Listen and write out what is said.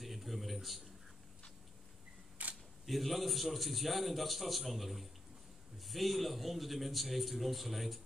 In Purmerend. De heer De Lange verzorgt sinds jaar en dag stadswandelingen. Vele honderden mensen heeft u rondgeleid.